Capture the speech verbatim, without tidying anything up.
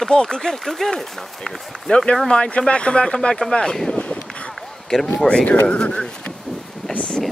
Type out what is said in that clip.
The ball, go get it, go get it. No, Agar's. Nope, never mind. Come back, come back, come back, come back. Get it before Agar.